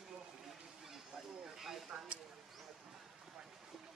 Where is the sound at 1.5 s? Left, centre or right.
Centre.